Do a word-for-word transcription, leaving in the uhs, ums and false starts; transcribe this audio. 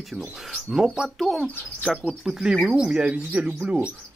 Вытянул. Но потом, как вот пытливый ум, я везде люблю.